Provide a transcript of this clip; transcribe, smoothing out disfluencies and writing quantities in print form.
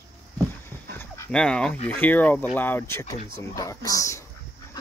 Now, you hear all the loud chickens and ducks.